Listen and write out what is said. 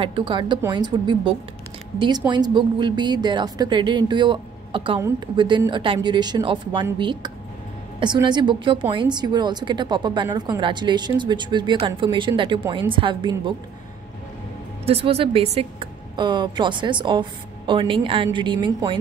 Add to cart, the points would be booked. These points booked will be thereafter credited into your account within a time duration of 1 week. As soon as you book your points, you will also get a pop-up banner of congratulations, which will be a confirmation that your points have been booked. This was a basic process of earning and redeeming points.